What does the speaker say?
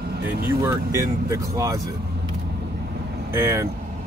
And you were in the closet. And